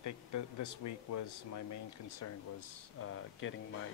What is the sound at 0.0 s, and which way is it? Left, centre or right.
Speech, left.